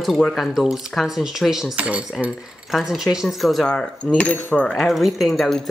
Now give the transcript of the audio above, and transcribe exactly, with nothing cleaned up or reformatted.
To work on those concentration skills, and concentration skills are needed for everything that we do.